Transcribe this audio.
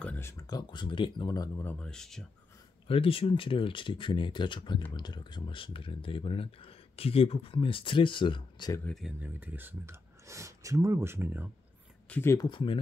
안녕하십니까. 고생들이 너무나 너무나 많으시죠. 알기 쉬운 치료 17이 Q&A 대출판 1번째로 계속 말씀드리는데, 이번에는 기계 부품의 스트레스 제거에 대한 내용이 되겠습니다. 질문을 보시면요. 기계 부품에는